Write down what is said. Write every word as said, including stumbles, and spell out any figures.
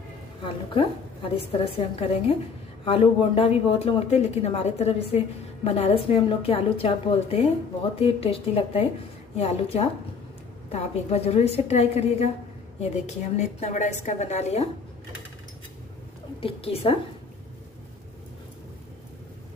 आलू का। और इस तरह से हम करेंगे। आलू बोंडा भी बहुत लोग बोलते हैं, लेकिन हमारे तरफ इसे बनारस में हम लोग के आलू चाप बोलते हैं। बहुत ही टेस्टी लगता है ये आलू चाप। तो आप एक बार ज़रूर इसे ट्राई करिएगा। ये देखिए हमने इतना बड़ा इसका बना लिया टिक्की सा।